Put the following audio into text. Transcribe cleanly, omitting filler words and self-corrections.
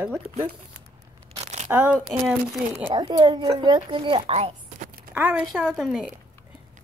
Look at this. OMG. Look at your eyes. I already showed them that.